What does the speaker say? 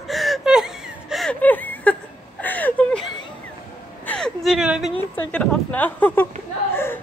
Dude, I think you can take it off now. No.